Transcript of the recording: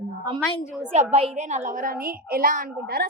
అమ్మాయిని చూసి అబ్బాయి ఇదే నా లవర్ అని ఎలా అనుకుంటారు?